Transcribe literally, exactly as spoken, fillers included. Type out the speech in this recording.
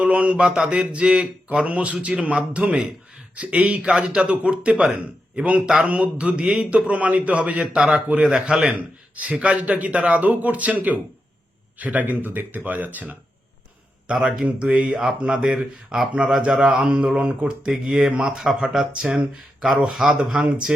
আন্দোলন বা তাদের যে কর্মসূচির মাধ্যমে এই কাজটা তো করতে পারেন এবং তার মধ্য দিয়েই তো প্রমাণিত হবে যে তারা করে দেখালেন, সে কাজটা কি তারা আদৌ করছেন কেউ? সেটা কিন্তু দেখতে পাওয়া যাচ্ছে না। তারা কিন্তু এই আপনাদের, আপনারা যারা আন্দোলন করতে গিয়ে মাথা ফাটাচ্ছেন, কারো হাত ভাঙছে।